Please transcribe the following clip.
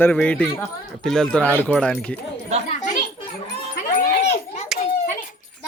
అందరు వెయిటింగ్ పిల్లలతో ఆడుకోవడానికి.